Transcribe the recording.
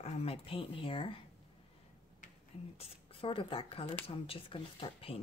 My paint here, and it's sort of that color, so I'm just going to start painting.